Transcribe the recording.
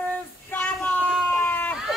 Kalah.